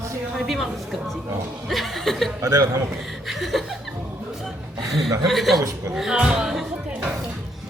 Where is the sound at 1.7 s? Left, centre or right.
Centre.